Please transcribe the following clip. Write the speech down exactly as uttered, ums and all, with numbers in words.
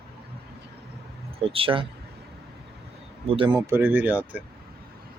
Хоча будемо перевіряти.